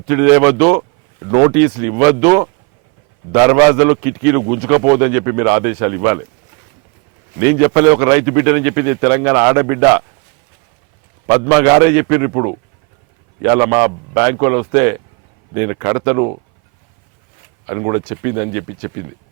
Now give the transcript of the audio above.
ఒత్తిడి తేవద్దు, నోటీసులు ఇవ్వద్దు, దర్వాజాలు కిటికీలు గుంజుకపోవద్దని చెప్పి మీరు ఆదేశాలు ఇవ్వాలి. నేను చెప్పలేదు, ఒక రైతు బిడ్డని చెప్పింది, తెలంగాణ ఆడబిడ్డ పద్మ గారే చెప్పిండ్రు. ఇప్పుడు ఇలా మా బ్యాంకు వాళ్ళు వస్తే నేను కడతను అని కూడా చెప్పింది అని చెప్పింది.